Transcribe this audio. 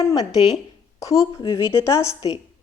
मध्ये खूप विविधता असते.